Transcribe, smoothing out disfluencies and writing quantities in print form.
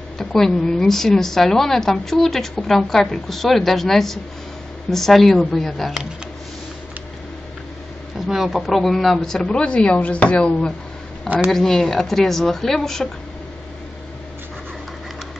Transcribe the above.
Такое не сильно соленое, там чуточку, прям капельку соли, даже, знаете, досолила бы я даже. Сейчас мы его попробуем на бутерброде. Я уже сделала, вернее, отрезала хлебушек.